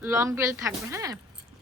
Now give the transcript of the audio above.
Long belt থাকবে, হ্যাঁ।